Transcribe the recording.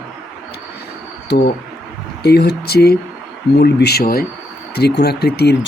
তো এই হচ্ছে মূল বিষয় ত্রিকোণাকৃতির।